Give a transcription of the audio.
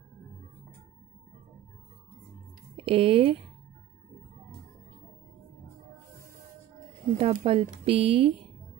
A double P.